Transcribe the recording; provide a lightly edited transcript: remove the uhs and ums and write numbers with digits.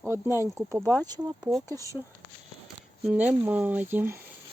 Одненьку побачила, поки що немає.